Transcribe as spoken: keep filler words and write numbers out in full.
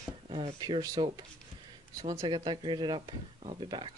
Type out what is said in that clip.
uh, pure soap. So once I get that grated up, I'll be back.